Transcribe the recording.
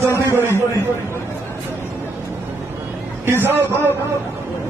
चलती बड़ी कि साहब।